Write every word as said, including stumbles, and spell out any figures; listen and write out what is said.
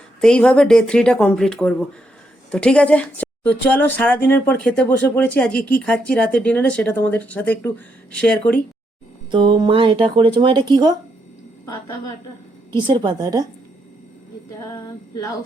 তো এইভাবে ডে থ্রিটা কমপ্লিট করব। তো ঠিক আছে, তো চলো সারাদিনের পর খেতে বসে পড়েছি। আজকে কি খাচ্ছি রাতের ডিনারে সেটা তোমাদের সাথে একটু শেয়ার করি। তো মা এটা করেছে। মা এটা কি গো? পাতা বাটা। কিসের পাতা এটা? এটা লাউ।